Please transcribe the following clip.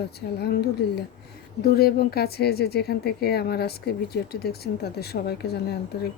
আছি আলহামদুলিল্লাহ। দূরে এবং কাছে যে যেখান থেকে আমার আজকে ভিডিওটি দেখছেন তাদের সবাইকে জানাই আন্তরিক।